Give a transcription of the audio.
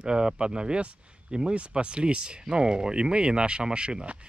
под навес, и мы спаслись. Ну, и мы, и наша машина.